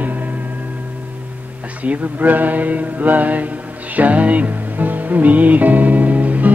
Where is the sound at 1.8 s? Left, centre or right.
Right.